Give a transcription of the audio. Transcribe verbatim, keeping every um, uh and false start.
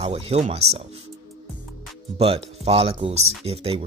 I would heal myself. But follicles, if they were